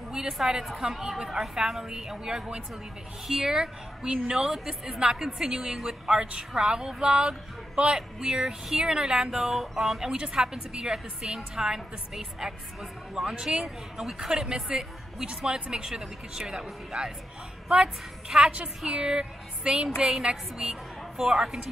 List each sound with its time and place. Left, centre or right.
0.1 s a woman's voice: centre
18.3 s speech: centre